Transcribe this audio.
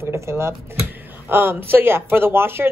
We're gonna fill up. So yeah, for the washer,